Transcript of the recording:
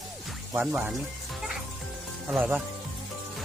หวานหวาน อร่อยปะ?